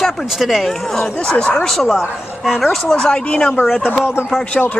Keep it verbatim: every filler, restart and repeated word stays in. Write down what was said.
Shepherds today. Uh, this is Ursula, and Ursula's I D number at the Baldwin Park Shelter.